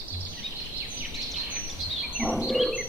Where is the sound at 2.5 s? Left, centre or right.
Centre.